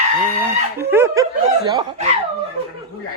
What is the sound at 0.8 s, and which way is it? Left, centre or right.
Speech, centre.